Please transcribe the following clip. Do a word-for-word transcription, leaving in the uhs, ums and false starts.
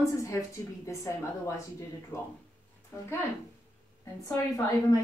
Answers have to be the same, otherwise you did it wrong. Okay. And sorry if I ever make